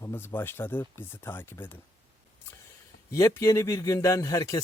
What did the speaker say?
Başladı. Bizi takip edin. Yepyeni bir günden herkese.